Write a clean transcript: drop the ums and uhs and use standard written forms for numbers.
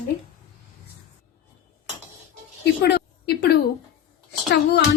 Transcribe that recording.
ఇప్పుడు stove on.